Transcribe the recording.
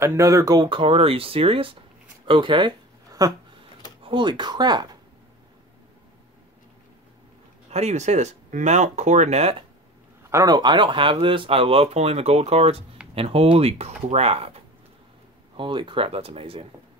Another gold card. Are you serious? Okay. Holy crap. How do you even say this? Mount Coronet? I don't know. I don't have this. I love pulling the gold cards. And holy crap. Holy crap, that's amazing.